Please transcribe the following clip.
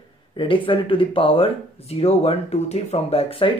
Radix value to the power 0, 1, 2, 3 from back side.